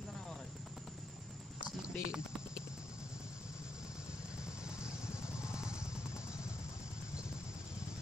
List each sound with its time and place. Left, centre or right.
1.8 s clip-clop: centre
4.6 s vehicle: centre